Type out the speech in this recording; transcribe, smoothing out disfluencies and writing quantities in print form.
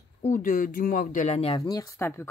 Ou du mois ou de l'année à venir, c'est un peu